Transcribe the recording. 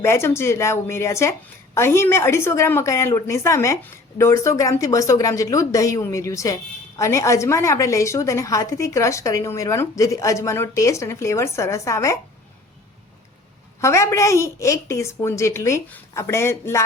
2 ચમચી જેટલા ઉમેર્યા છે. અહીં મેં 250 ગ્રામ મકાઈના લોટની સામે 150 ગ્રામથી 200 ગ્રામ જેટલું દહીં ઉમેર્યું છે અને અજમાને આપણે લઈશું, તેને હાથેથી ક્રશ કરીને ઉમેરવાનું, જેથી અજમાનો ટેસ્ટ અને ફ્લેવર સરસ આવે. હવે આપણે અહીં 1 ટીસ્પૂન જેટલી આપણે લાલ